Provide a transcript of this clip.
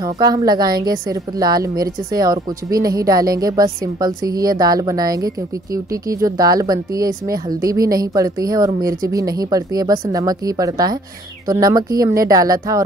छौंका हम लगाएंगे सिर्फ लाल मिर्च से और कुछ भी नहीं डालेंगे, बस सिंपल सी ही ये दाल बनाएंगे, क्योंकि क्यूटी की जो दाल बनती है इसमें हल्दी भी नहीं पड़ती है और मिर्च भी नहीं पड़ती है, बस नमक ही पड़ता है। तो नमक ही हमने डाला था। और